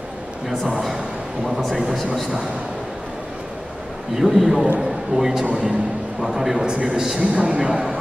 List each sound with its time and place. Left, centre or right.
1.6 s speech: centre
4.2 s a man's voice: centre
5.5 s a man's voice: right
6.3 s a man's voice: centre
6.6 s a man's voice: right